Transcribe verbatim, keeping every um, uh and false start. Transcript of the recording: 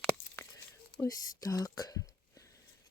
Ось так.